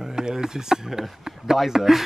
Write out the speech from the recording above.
It was just geyser.